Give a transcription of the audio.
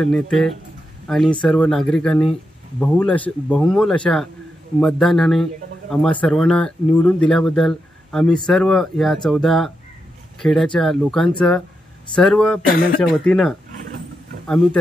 नेते आणि सर्व नागरिकांनी बहुमोल अशा मतदानाने आम्हा सर्वांना निवडून दिल्याबद्दल आम्ही सर्व या 14 खेड्याच्या लोकांचं सर्व पॅनलच्या वतीनं आम्ही.